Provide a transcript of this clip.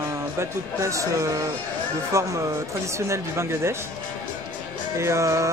Un bateau de pêche de forme traditionnelle du Bangladesh. Et